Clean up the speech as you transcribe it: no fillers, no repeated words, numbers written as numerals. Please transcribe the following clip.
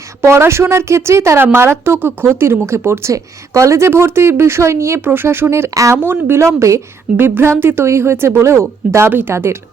পড়াশোনার ক্ষেত্রে তারা মারাত্মক ক্ষতির মুখে পড়ছে। কলেজে ভর্তির বিষয় নিয়ে প্রশাসনের এমন বিলম্বে বিভ্রান্তি তৈরি হয়েছে বলেও দাবি তাদের।